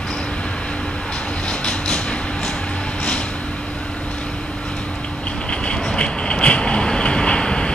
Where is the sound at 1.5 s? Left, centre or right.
Centre.